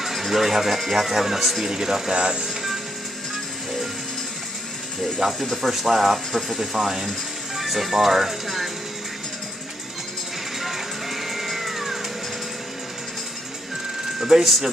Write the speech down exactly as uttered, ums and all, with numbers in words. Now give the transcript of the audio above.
You really have you have to have enough speed to get up that. Okay. Okay, got through the first lap perfectly fine so far. But basically,